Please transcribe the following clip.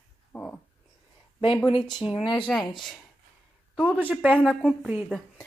Ó, bem bonitinho, né, gente? Tudo de perna comprida.